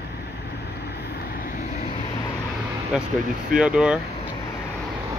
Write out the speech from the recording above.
Let's go get Theodore.